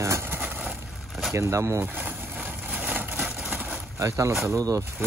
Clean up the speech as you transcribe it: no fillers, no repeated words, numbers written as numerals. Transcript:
Aquí andamos. Ahí están los saludos.